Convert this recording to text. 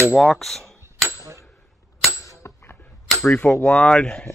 Walks, 3 foot wide.